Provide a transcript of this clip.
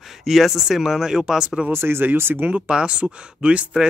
E essa semana eu passo para vocês aí o segundo passo do estresse.